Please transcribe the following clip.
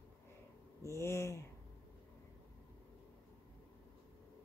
Yeah.